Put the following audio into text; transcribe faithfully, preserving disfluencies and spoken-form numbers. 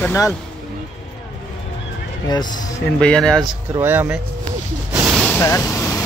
Karnal. Yes, इन भैया ने आज करवाया हमें।